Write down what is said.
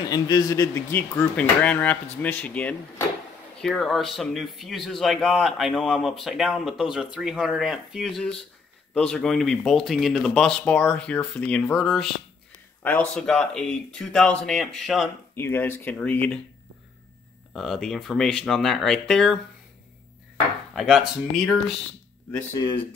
And visited the Geek Group in Grand Rapids, Michigan. Here are some new fuses I got. I know I'm upside down, but those are 300 amp fuses. Those are going to be bolting into the bus bar here for the inverters. I also got a 2000 amp shunt. You guys can read the information on that right there. I got some meters. This is